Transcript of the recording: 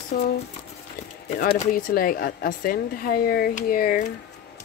So in order for you to like ascend higher here.